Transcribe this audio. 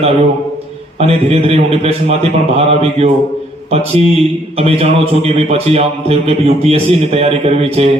આવ્યો અને ધીરે ધીરે હું ડિપ્રેશનમાંથી પણ બહાર આવી ગયો. પછી તમે જાણો છો કે ભાઈ, પછી આમ થયું કે યુપીએસસીની તૈયારી કરવી છે.